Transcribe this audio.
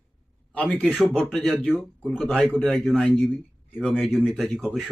আমি কেশব ভট্টাচার্য, কলকাতা হাইকোর্টের একজন আইনজীবী এবং একজন নেতাজি গবেষক।